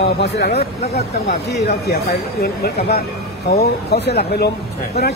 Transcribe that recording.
พอเสียหลักแล้วก็จังหวะที่เราเขี่ยไปเหมือนกับว่าเขาเสียหลักไปล้มเพราะฉะนั้น